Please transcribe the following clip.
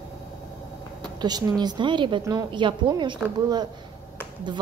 Точно не знаю, ребят, но я помню, что было два.